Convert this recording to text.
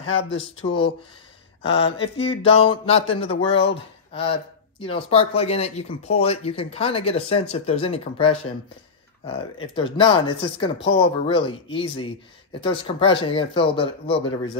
Have this tool. If you don't, not the end of the world. You know, spark plug in it, you can pull it. You can kind of get a sense if there's any compression. If there's none, it's just going to pull over really easy. If there's compression, you're going to feel a little bit of resistance.